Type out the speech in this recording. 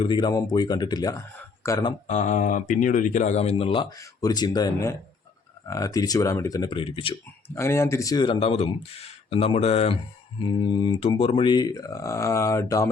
പ്രകൃതിഗ്രാമം പോയി കണ്ടിട്ടില്ല. കാരണം പിന്നീട് ഒരിക്കലാകാമെന്നുള്ള ഒരു ചിന്ത എന്നെ തിരിച്ചു വരാൻ വേണ്ടി തന്നെ പ്രേരിപ്പിച്ചു. അങ്ങനെ ഞാൻ തിരിച്ച് രണ്ടാമതും നമ്മുടെ തുമ്പൂർമുഴി ഡാം.